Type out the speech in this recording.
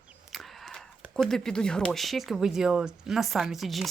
Куди підуть гроші, які виділили на саміті?